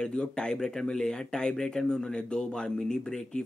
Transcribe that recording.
दी और tie breaker में ले आया। टाई ब्रेकर में उन्होंने 2 बार मिनी ब्रेक की।